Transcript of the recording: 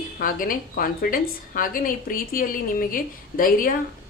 ಹಾಗೆಯೇ ಕಾನ್ಫಿಡೆನ್ಸ್, ಹಾಗೆಯೇ ಈ ಪ್ರೀತಿಯಲ್ಲಿ ನಿಮಗೆ ಧೈರ್ಯ.